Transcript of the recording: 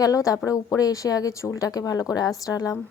গেল। তারপরে উপরে এসে আগে চুলটাকে ভালো করে আঁচড়ালাম।